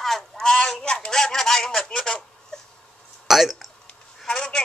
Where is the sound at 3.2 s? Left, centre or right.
Centre.